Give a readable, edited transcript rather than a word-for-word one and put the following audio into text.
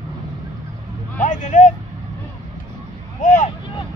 By the left. Forward.